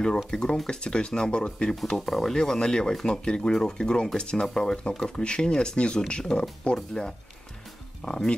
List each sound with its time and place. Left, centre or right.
0.3 s speech: centre
2.0 s speech: centre
2.3 s speech: centre
4.6 s speech: centre